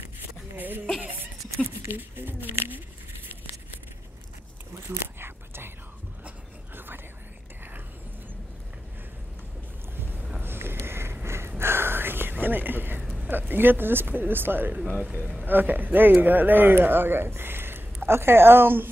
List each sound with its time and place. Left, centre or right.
0.6 s speech: right
2.0 s speech: right
5.0 s whispering: right
10.4 s boat: right
11.2 s whispering: right
13.3 s speech: right